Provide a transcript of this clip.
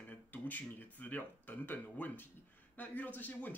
能读取你的资料等等的问题。那遇到这些问题，